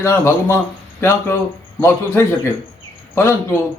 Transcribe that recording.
ભાગોમાં ક્યાંક માવઠું થઈ શકે, પરંતુ.